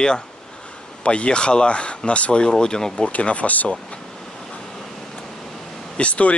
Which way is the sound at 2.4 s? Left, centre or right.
Centre.